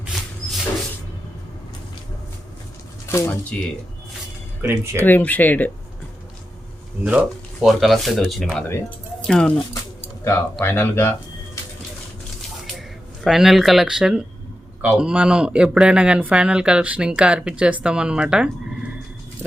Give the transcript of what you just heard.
మంచి cream shade. Cream shade. ఇందులో four colours అయితే వచ్చినాయి మాధవి. అవును. ఇంకా ఫైనల్ గా ఫైనల్ కలెక్షన్. కౌ. మనం ఎప్పుడైనా కానీ ఫైనల్ కలెక్షన్ ఇంకా అర్పించేస్తాం అనమాట.